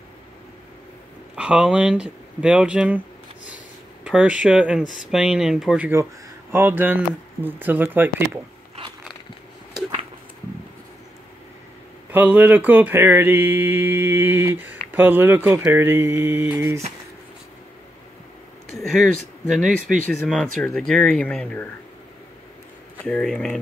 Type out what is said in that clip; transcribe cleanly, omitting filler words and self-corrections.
Holland, Belgium, Persia, and Spain and Portugal, all done to look like people. Political parody. Political parodies. Here's the new species of monster, the Gerrymander. Gerrymander.